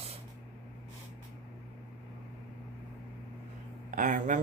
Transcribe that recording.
I remember.